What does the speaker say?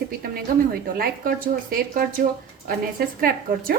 Recipe તમને ગમી હોય તો લાઇક કરજો, શેર કરજો અને સબસ્ક્રાઈબ કરજો.